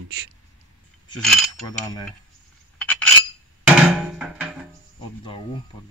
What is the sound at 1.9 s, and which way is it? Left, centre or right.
Speech, centre.